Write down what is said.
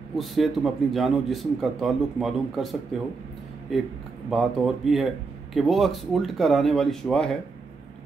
उससे तुम अपनी जानो जिस्म का ताल्लुक़ मालूम कर सकते हो। एक बात और भी है कि वो अक्स उल्ट कर आने वाली शुआ है।